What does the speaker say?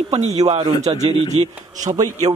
पनि युवाहरू हुन्छ जेरिजी सबै।